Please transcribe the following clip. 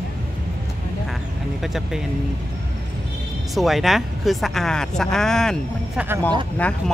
ค่ะอันนี้ก็จะเป็น สวยนะ คือสะอาดสะอ้าน มันสะอาด เหมาะนะ